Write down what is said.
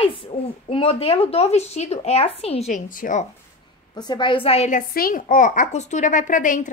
Mas o modelo do vestido é assim, gente, ó. Você vai usar ele assim, ó, a costura vai pra dentro.